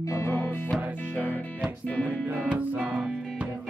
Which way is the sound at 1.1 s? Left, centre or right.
Centre.